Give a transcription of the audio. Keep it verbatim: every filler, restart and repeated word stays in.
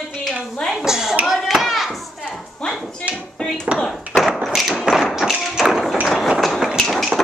Be Allegro. Oh, no. Fast. One, two, three, four.